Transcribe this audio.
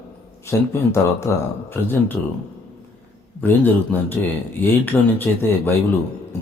చనిపోయిన తర్వాత ప్రజెంట్ ఇప్పుడు ఏం జరుగుతుందంటే, ఏ ఇంట్లో నుంచి అయితే బైబిల్.